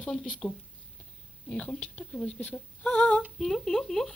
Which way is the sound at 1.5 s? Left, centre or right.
Left.